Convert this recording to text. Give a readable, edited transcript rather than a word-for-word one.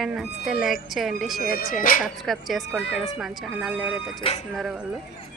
నచ్చితే లైక్ చేయండి, షేర్ చేయండి, సబ్స్క్రైబ్ చేసుకోండి ఫ్రెండ్స్. మన ఛానల్ ఎవరైతే చూస్తున్నారో వాళ్ళు.